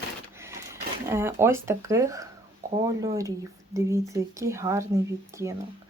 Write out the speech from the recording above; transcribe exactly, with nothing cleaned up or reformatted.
Ось таких кольорів. Дивіться, який гарний відтінок.